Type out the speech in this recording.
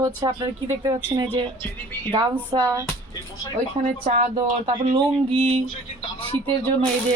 হচ্ছে আপনারা কি দেখতে পাচ্ছেন, এই যে গামছা, ওইখানে চাদর, তারপর লুঙ্গি শীতের জন্য এই যে।